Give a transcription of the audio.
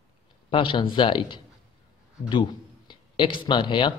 پاشان زائید دوو x مان هەیە.